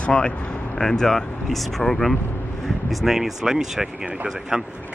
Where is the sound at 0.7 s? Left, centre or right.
Centre.